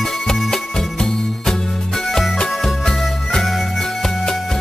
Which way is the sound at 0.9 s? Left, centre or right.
Centre.